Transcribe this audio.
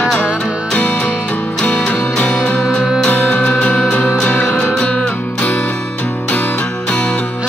To keep me young.